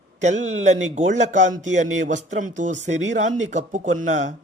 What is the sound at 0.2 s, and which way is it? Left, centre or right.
Speech, right.